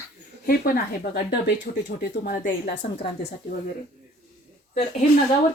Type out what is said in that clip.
हे पण आहे बघा डबे छोटे छोटे तुम्हाला द्यायला संक्रांतीसाठी वगैरे. तर हे नगावर.